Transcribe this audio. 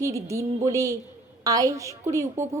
দিন বলে আয়েশ করে উপভোগ।